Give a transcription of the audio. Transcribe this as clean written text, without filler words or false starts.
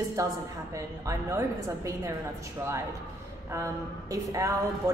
Just doesn't happen. I know because I've been there and I've tried. If our body